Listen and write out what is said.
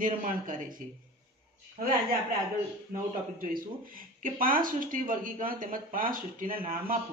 નિર્માણ કરે છે. હવે આજે આપણે આગળ નવો ટોપિક જોઈશું કે પાંચ સૃષ્ટિ વર્ગીકરણ તેમજ પાંચ સૃષ્ટિના નામ આપો.